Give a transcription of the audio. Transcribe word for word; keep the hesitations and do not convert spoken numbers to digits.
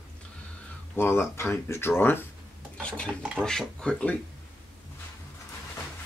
While that paint is drying, just clean the brush up quickly.